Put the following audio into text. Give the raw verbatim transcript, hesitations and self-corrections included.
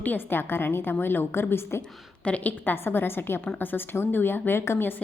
असते आकाराने, त्यामुळे लवकर भिजते. तर एक तासाभरासाठी आपण असंच ठेवून देऊया. वेळ कमी असेल.